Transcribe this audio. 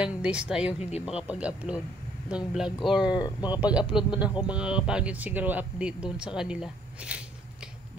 Ilang days tayo hindi makapag-upload ng vlog or makapag-upload man ako, mga kapangit, siguro update doon sa kanila.